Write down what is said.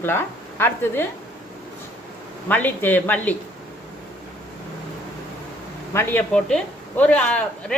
அடுத்தது மல்லியை போட்டு ஒரு